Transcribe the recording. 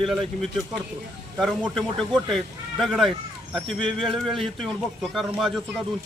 दिलेला आहे की मी ते करतो, कारण मोठे मोठे गोटे आहेत, दगड आहेत आणि ते वेळोवेळी इथं येऊन बघतो, कारण माझे सुद्धा दोन.